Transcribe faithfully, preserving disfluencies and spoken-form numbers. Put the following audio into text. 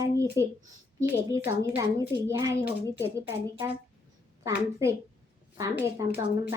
ยี่สิบ ยี่สิบเอ็ด ยี่สิบสอง ยี่สิบสาม ยี่สิบสี่ ยี่สิบห้า ยี่สิบหก ยี่สิบเจ็ด ยี่สิบแปด ยี่สิบเก้า สามสิบ สามเอ็ด สามสอง สามสาม